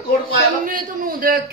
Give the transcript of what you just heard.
कौन पाया? शम्मी तो नू देख।